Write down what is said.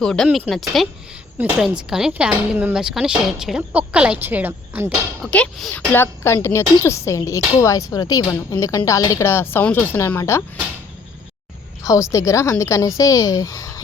చూడడం, మీకు నచ్చితే మీ ఫ్రెండ్స్ కానీ ఫ్యామిలీ మెంబర్స్ కానీ షేర్ చేయడం, ఒక్క లైక్ చేయడం అంతే. Okay, vlog continue అవుతుంది, చూసేయండి. ఎక్కువ వాయిస్ అయితే ఇవ్వను, ఎందుకంటే ఆల్రెడీ ఇక్కడ సౌండ్స్ వస్తున్నాయన్నమాట హౌస్ దగ్గర, అందుకనేసి.